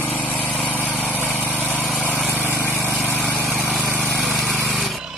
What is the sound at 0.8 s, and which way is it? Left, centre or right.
Lawn mower, left.